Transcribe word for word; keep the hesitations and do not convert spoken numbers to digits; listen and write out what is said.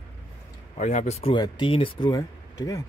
और यहाँ पे स्क्रू है, तीन स्क्रू है, ठीक है।